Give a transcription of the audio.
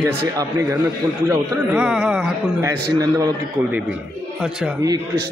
जैसे अपने घर में कुल पूजा होता है ना, हाँ, कुल। ऐसी नंद बाबा की कुल देवी है। अच्छा। ये कृष्ण।